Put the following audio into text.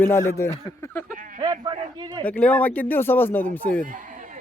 आले तर. टकले मामा, किती दिवसापासून आहे तुम्ही सेवेत?